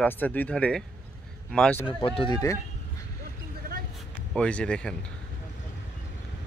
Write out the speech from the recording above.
রাস্তার দুই ধারে মাছ ধরার পদ্ধতিতে, ওই যে দেখেন।